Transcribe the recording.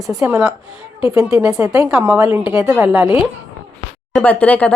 ఏమైనా టిఫిన్ తినేసి అయితే ఇంకా అమ్మ వాళ్ళ ఇంటికి అయితే వెళ్ళాలి. బర్త్డే కదా.